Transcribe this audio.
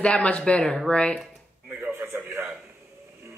That much better, right? How many girlfriends have you had?